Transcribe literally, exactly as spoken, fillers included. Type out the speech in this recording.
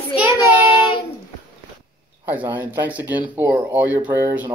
Thanksgiving! Hi, Zion. Thanks again for all your prayers and